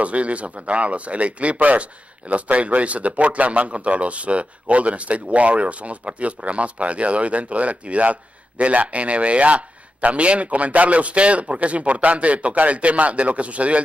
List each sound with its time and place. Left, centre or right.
0.0 s speech: right